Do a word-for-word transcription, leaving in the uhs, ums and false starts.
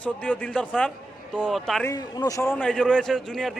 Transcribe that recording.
শ্রদ্ধেয় দিলদার স্যার, তো তারই অনুসরণ এই যে রয়েছে জুনিয়র।